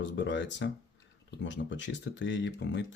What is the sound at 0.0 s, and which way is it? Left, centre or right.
Speech, left.